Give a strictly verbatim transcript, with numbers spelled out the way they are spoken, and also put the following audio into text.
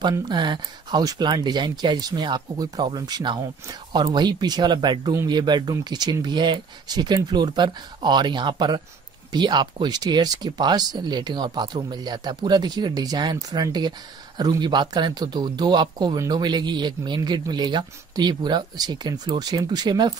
Open house plan design किया है जिसमें आपको कोई प्रॉब्लम्स ना हो। और वही पीछे वाला बेडरूम, ये बेडरूम किचन भी है सेकंड फ्लोर पर, और यहाँ पर भी आपको स्टेयर्स के पास लेटरिन और बाथरूम मिल जाता है। पूरा देखिएगा डिजाइन। फ्रंट के रूम की बात करें तो दो, दो आपको विंडो मिलेगी, एक मेन गेट मिलेगा। तो ये पूरा second floor same to same है।